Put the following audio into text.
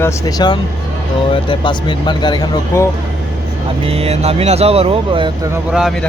Station. তো ইয়াতে 5 মিনিটমান গাড়ীখন ৰখোঁ। আমি নামি নাযাওঁ বাৰু ট্ৰেইনৰ পৰা আমি।